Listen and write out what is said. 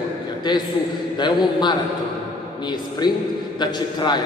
A te su da je ovo maraton, nije sprint, da će trajati.